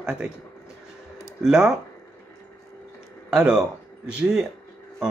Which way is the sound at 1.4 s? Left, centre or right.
Centre.